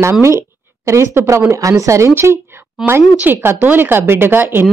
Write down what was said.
నమ్మి క్రీస్తు ప్రభుని అనుసరించి మంచి కథోలిక బిడ్డగా.